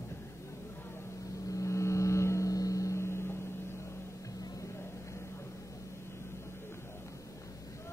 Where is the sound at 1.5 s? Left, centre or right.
Left.